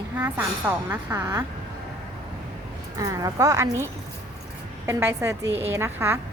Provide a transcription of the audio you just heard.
532 นะคะ แล้วก็อันนี้เป็นใบ cert GA นะคะ